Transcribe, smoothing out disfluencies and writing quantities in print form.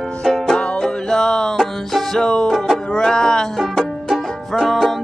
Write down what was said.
How long so run from.